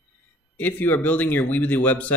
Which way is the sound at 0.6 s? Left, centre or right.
Left.